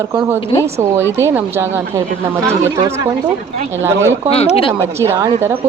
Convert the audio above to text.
ಕರ್ಕೊಂಡು ಹೋದ್ವಿ. ಸೊ ಇದೇ ನಮ್ಮ ಜಾಗ ಅಂತ ಹೇಳ್ಬಿಟ್ಟು ನಮ್ಮ ಅಜ್ಜಿಗೆ ತೋರಿಸ್ಕೊಂಡು, ಎಲ್ಲ ಹೇಳ್ಕೊಂಡು, ನಮ್ಮ ಅಜ್ಜಿ ರಾಣಿ ಥರ.